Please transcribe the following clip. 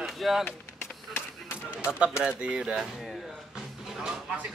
Tetap berarti udah.